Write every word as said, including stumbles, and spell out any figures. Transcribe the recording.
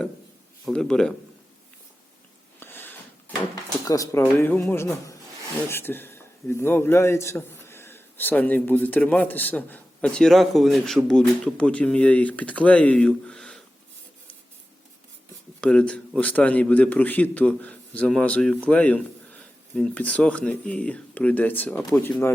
Але бере. От така справа. Його можна, бачите, відновляється, сальник буде триматися. А ті раковини, якщо будуть, то потім я їх підклеюю. Перед останній буде прохід, то замазую клеєм, він підсохне і пройдеться. А потім навіть.